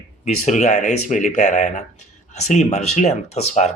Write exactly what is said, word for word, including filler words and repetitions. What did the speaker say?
విసురుగా అనేసి వెళ్ళిపోయారు ఆయన. అసలు ఈ మనుషులు ఎంత స్వార్థ.